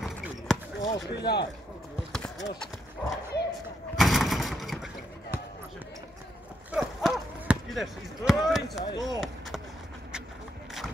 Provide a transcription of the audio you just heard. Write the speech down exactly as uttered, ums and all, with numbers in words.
O, špilja! Ideš, iz to.